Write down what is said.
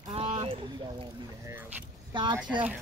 Daddy, he don't want me to have them. Gotcha.